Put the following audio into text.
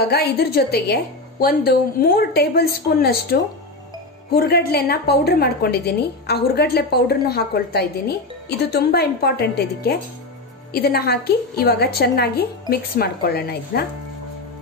ಇವಾಗ ಇದ್ರ ಜೊತೆಗೆ ಒಂದು 3 ಟೇಬಲ್ ಸ್ಪೂನ್ನಷ್ಟು ಹುರ್ಗಡ್ಲೆನ ಪೌಡ್ರ್ ಮಾಡ್ಕೊಂಡಿದ್ದೀನಿ. ಆ ಹುರ್ಗಡ್ಲೆ ಪೌಡ್ರನ್ನು ಹಾಕೊಳ್ತಾ ಇದ್ದೀನಿ. ಇದು ತುಂಬಾ ಇಂಪಾರ್ಟೆಂಟ್ ಇದಕ್ಕೆ. ಇದನ್ನ ಹಾಕಿ ಇವಾಗ ಚೆನ್ನಾಗಿ ಮಿಕ್ಸ್ ಮಾಡ್ಕೊಳ್ಳೋಣ ಇದನ್ನ.